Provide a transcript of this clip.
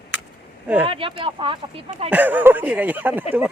เออ เดี๋ยวไปเอาฟ้ากระปิบมาใส่ นี่ก็ยันตัว